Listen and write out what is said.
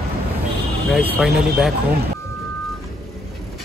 Guys, finally back home.